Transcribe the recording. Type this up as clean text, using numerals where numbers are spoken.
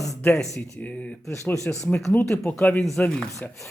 10 прийшлося смикнути, поки він завівся.